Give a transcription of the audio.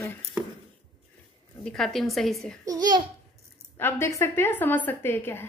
दिखाती हूँ सही से, ये आप देख सकते हैं, समझ सकते हैं क्या है।